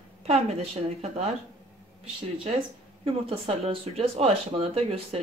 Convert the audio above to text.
Pembeleşene kadar pişireceğiz. Yumurta sarılarını süreceğiz. O aşamaları da göstereceğim.